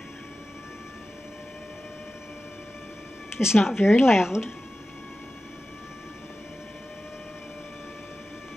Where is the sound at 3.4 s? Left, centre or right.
Centre.